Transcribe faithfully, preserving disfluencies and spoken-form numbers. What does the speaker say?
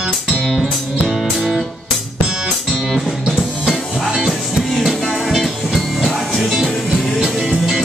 I just realized I just been living.